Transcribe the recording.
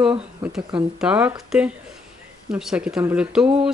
Это контакты, ну, всякие там Bluetooth.